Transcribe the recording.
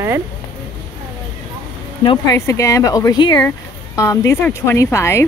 No price again, but over here, these are 25.